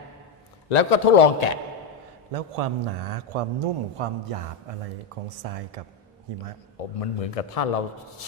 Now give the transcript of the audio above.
แล้วก็ทดลองแกะ แล้วความหนาความนุ่มความหยาบอะไรของทรายกับหิมะ มันเหมือนกับถ้าเรา